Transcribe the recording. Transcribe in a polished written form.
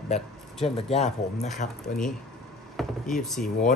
แบตเครื่องตัดหญ้าผมนะครับ ตัวนี้ 24 โวลต์